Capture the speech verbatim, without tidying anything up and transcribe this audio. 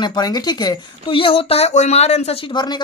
पड़ेंगे, ठीक है। तो ये होता है O M R answer sheet भरने का।